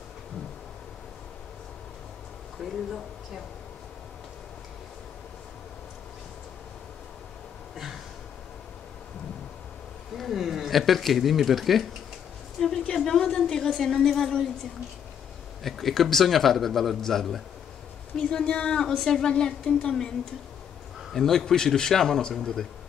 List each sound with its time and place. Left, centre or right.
2.6 s speech: centre
7.7 s a sound: centre
10.1 s speech: centre
12.5 s a sound: centre
13.2 s a woman's voice: centre
15.6 s speech: centre
18.1 s speech: left
18.8 s a man's voice: centre
21.1 s a man's voice: centre